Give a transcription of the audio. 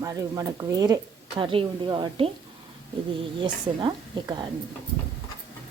మరి మనకు వేరే కర్రీ ఉంది కాబట్టి ఇది చేస్తున్నా. ఇక.